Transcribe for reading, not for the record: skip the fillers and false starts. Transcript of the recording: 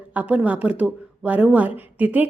आपण वापरतो वारंवार तिथे.